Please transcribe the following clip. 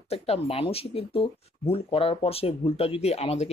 প্রত্যেকটা মানুষই কিন্তু ভুল করার পর সেই ভুলটা যদি আমাদেরকে।